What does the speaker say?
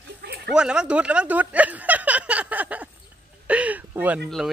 อ้วนระวังตูด ระวังตูด อ้วนระ